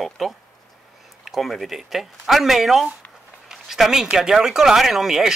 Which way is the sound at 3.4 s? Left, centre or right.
Centre.